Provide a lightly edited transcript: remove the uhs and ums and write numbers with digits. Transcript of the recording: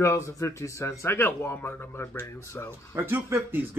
$2.50. I got Walmart on my brain, so. But $2.50 is good.